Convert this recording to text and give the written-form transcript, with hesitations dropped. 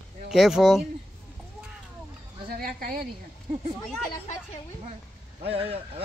Careful. No se vaya a caer, hija. Ahí que la cache, Will. Ay, ay, ay.